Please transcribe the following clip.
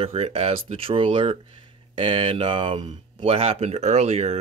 As the TrueAlert. And what happened earlier